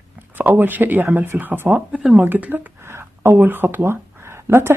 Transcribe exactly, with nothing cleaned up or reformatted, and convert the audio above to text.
فأول شيء يعمل في الخفاء مثل ما قلت لك، أول خطوة لا.